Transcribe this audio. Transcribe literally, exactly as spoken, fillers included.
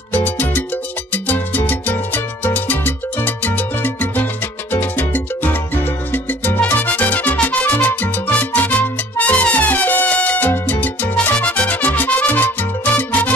(no speech)